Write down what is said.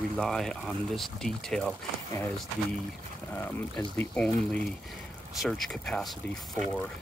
Rely on this detail as the only search capacity for